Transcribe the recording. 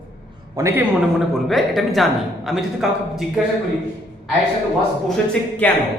অনেকেই মনে মনে বলবে এটা আমি জানি। আমি যদি কাউকে জিজ্ঞাসা করি আয়ের সাথে ওয়াজ বসেছে কেন?